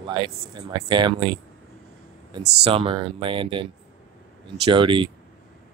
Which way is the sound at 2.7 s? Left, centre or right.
Right.